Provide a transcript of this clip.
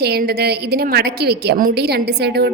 ചെയ്യേണ്ടത്, ഇതിനെ മടക്കി വെക്കുക. മുടി രണ്ട് സൈഡ്.